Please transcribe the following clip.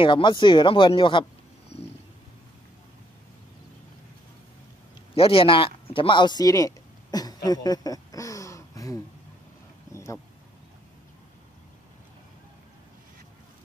ก็มาซื้อนำเพิ่นอยู่ครับ เดี๋ยวเทื่อหน้าจะมาเอาสีนี่ ครับผม นี่ครับ